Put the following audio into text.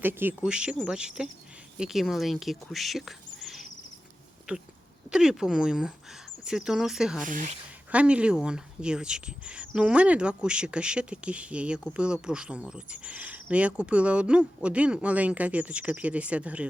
Такий кущик, бачите, який маленький кущик. Тут три, по-моєму. Цвітоноси гарні. Хамелеон, дівчатки. Ну, у мене два кущика ще таких є. Я купила в прошлому році. Ну, я купила один маленька веточка 50 гривень.